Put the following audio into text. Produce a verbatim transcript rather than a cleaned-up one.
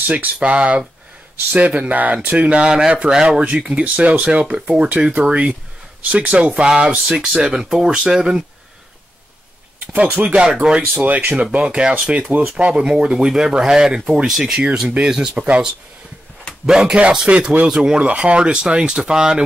Six five, seven nine two nine. After hours, you can get sales help at four two three, six oh five, six seven four seven. Folks, we've got a great selection of bunkhouse fifth wheels, probably more than we've ever had in forty-six years in business, because bunkhouse fifth wheels are one of the hardest things to find. And